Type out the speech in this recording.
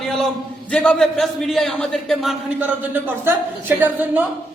আলম যেভাবে প্রেস মিডিয়ায় আমাদেরকে মানহানি করার জন্য করছে, সেটার জন্য।